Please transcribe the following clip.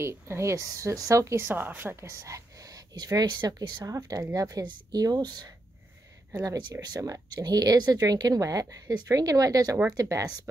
And he is silky soft, like I said. He's very silky soft. I love his ears. I love his ears so much. And he is a drinking wet. His drinking wet doesn't work the best,